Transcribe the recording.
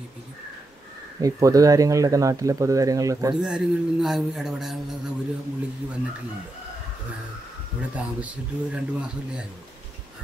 ഈ പൊതുകാര്യങ്ങളിലൊക്കെ, നാട്ടിലെ പൊതുകാര്യങ്ങളിലൊക്കെ? പൊതുകാര്യങ്ങളിലൊന്നും ആരും ഇടപെടാനുള്ള സൗകര്യം പുള്ളിക്ക് വന്നിട്ടില്ലല്ലോ. ഇവിടെ താമസിച്ചിട്ട് 2 മാസമല്ലേ ആയുള്ളൂ.